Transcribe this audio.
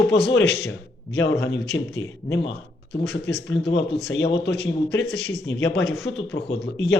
Позорища для органів, чим ти, нема. Тому що ти сплюндрував тут все. Я в оточенні був 36 днів, я бачив, що тут проходило, і як.